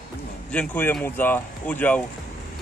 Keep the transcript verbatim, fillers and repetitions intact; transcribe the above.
Dziękuję mu za udział.